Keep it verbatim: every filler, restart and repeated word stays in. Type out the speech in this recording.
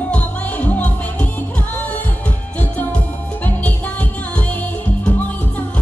ไม่ห่วงไม่มีใคร จู่ๆเป็นอีกได้ไง โอ้ยใจ